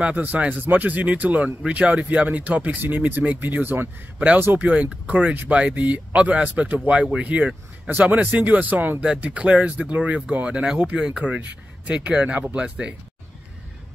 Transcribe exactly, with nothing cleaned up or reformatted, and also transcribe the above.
Math and science. As much as you need to learn, reach out if you have any topics you need me to make videos on. But I also hope you're encouraged by the other aspect of why we're here. And so I'm gonna sing you a song that declares the glory of God, and I hope you're encouraged. Take care and have a blessed day.